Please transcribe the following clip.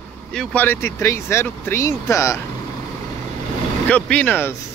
E o 43030 Campinas.